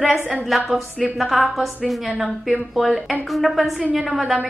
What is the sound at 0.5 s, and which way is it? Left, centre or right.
A woman's voice, centre.